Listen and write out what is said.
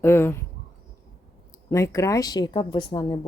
Найкраще, яка б весна не була.